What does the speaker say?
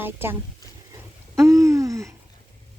ายจัง